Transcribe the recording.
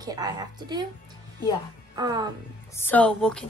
Kit I have to do. Yeah. So we'll